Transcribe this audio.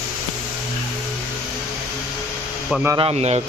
Панорамное.